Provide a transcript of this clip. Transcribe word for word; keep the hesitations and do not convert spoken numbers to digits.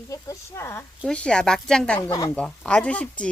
이게 끝이야. 끝이야. 막장 담그는 거. 아주 쉽지.